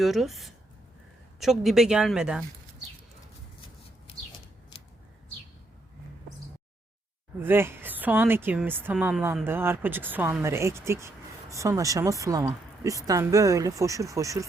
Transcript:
Çok dibe gelmeden. Ve soğan ekimimiz tamamlandı. Arpacık soğanları ektik. Son aşama sulama. Üstten böyle foşur foşur.